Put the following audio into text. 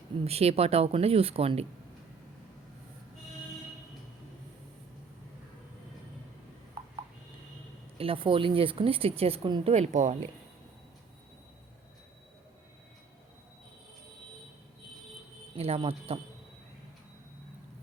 Shape out అవ్వకుండా చూసుకోండి. ఇలా ఫోల్డింగ్ చేసుకుని స్టిచ్ చేసుకుంటూ వెళ్ళిపోవాలి. ఇలా మొత్తం.